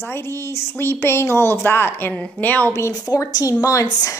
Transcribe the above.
Anxiety, sleeping, all of that. And now being 14 months,